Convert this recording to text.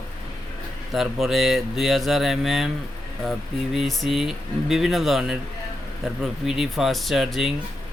তারপরে 2000 mm PVC, বিভিন্ন ধরনের, তারপর PD fast charging.